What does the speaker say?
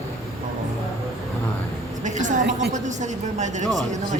Oo. Ay. May kasama ka pa dun sa Rivermaya, Direk, si ano, Si